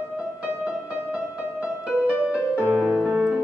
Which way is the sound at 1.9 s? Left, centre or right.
Centre.